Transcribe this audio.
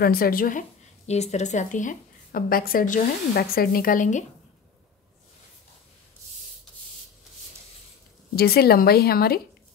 Front side जो है ये इस तरह से आती है। अब बैक साइड जो है, बैक साइड निकालेंगे। जैसे लंबाई है हमारी।